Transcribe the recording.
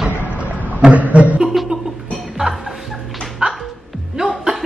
No.